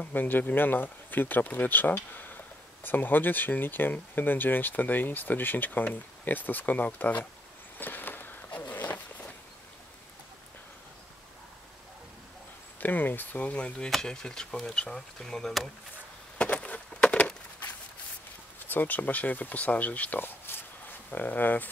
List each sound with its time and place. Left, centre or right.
0.0 s speech: left
7.8 s walk: left
12.8 s speech: left; by 15.5 s centre
16.3 s a sound: centre
18.7 s speech: left